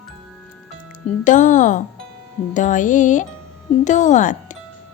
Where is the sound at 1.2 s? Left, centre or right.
Left.